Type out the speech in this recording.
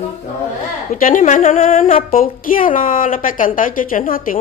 Kuv cov niag mas no puv kiag los lawv pais kawm ntawv ces tseem hno tim.